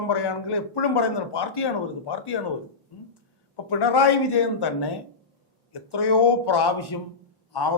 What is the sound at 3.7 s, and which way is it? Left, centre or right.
A man's voice, left.